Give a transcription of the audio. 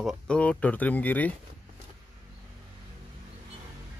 Kok tuh door trim kiri.